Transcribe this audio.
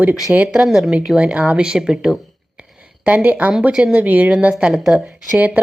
ഒരു ക്ഷേത്രം നിർമ്മിക്കുവാൻ ആവശ്യപ്പെട്ടു. തന്റെ അമ്പു ചെന്ന് വീഴുന്ന സ്ഥലത്ത് ക്ഷേത്രം.